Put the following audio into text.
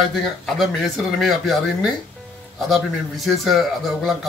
ඉතින් අද මේසෙට නෙමෙයි අපි අරින්නේ. අද අපි මේ විශේෂ අද ඔයගොල්ලන්.